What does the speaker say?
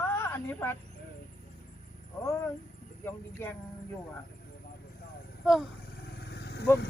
อันนี้พัด โอ้ย ยังแยงอยู่อ่ะ โอ้ เบิ่ง